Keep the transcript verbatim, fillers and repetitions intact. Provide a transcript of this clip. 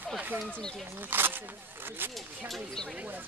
Well, Karen's and Daniel's house, Kelly's was.